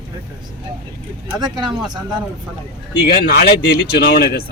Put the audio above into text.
ಅದಕ್ಕೆ ನಮ್ಮ ಸಂಧಾನ ವಿಫಲ ಆಯ್ತು. ಈಗ ನಾಳೆ ದೆಹಲಿ ಚುನಾವಣೆ ಇದೆ ಸರ್.